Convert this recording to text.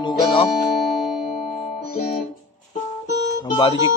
Nugan, oh. Ang body kick.